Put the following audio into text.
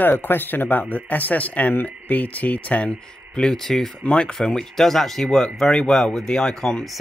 A question about the SSM BT10 Bluetooth microphone, which does actually work very well with the ICOM